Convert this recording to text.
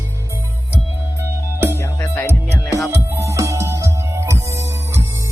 เสียงใสๆเนียนๆเลยครับ